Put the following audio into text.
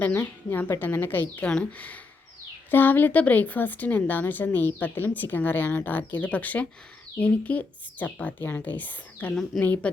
തന്നെ ഞാൻ പെട്ടെന്ന് തന്നെ കഴിക്കുകയാണ്. രാവിലത്തെ ബ്രേക്ക്ഫാസ്റ്റിന് എന്താണെന്ന് വെച്ചാൽ നെയ്പ്പത്തിലും ചിക്കൻ കറിയാണ് കേട്ടോ ആക്കിയത്. പക്ഷേ എനിക്ക് ചപ്പാത്തിയാണ് ഗൈസ്. കാരണം.